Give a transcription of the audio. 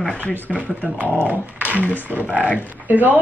I'm actually just gonna put them all in this little bag. Is all